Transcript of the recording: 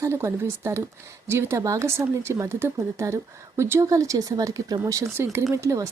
అనుభవిస్తారు. జీవిత భాగస్వామి నుంచి మద్దతు పొందుతారు. ఉద్యోగాలు చేసేవారికి ప్రమోషన్స్, ఇంక్రిమెంట్లు వస్తాయి.